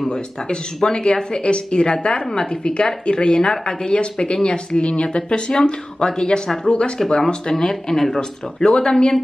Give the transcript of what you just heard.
Tengo esta, que se supone que hace es hidratar, matificar y rellenar aquellas pequeñas líneas de expresión o aquellas arrugas que podamos tener en el rostro. Luego también